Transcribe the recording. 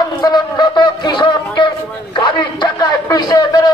আন্দোলনরত কৃষককে গাড়ির চাকায় পিষে মেরে।